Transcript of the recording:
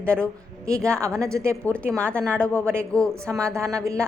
ಈಗ ಅವನ ಜೊತೆ ಪೂರ್ತಿ ಮಾತನಾಡುವವರೆಗೂ ಸಮಾಧಾನವಿಲ್ಲ.